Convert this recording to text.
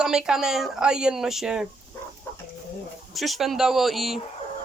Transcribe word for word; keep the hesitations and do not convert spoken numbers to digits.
Zamykane, a jedno się przyszwędało i.